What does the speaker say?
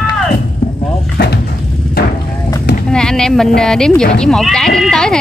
Này anh em mình đếm vừa chỉ một trái đếm tới thôi.